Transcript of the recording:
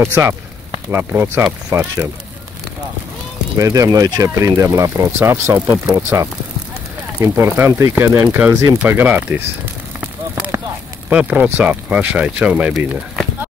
Proțap. La proțap facem. Vedem noi ce prindem la proțap sau pe proțap. Important e că ne încălzim pe gratis. Pe proțap, așa e cel mai bine.